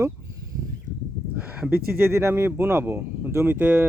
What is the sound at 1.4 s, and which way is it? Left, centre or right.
Speech, centre.